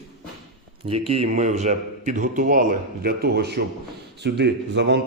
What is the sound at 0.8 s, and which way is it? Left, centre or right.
A man's voice, centre.